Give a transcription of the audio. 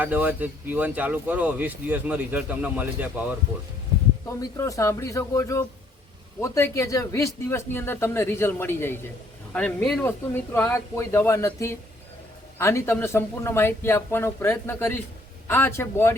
આ દવા પીવાનું ચાલુ કરો, 20 દિવસમાં રિઝલ્ટ તમને મળી જાય પાવરફુલ. તો મિત્રો, સાંભળી શકો છો, પોતે કે છે 20 દિવસની અંદર તમને રિઝલ્ટ મળી જાય છે. અને મેઇન વસ્તુ મિત્રો, આ કોઈ દવા નથી. આની તમને સંપૂર્ણ માહિતી આપવાનો પ્રયત્ન કરીશ. આ છે બોડી.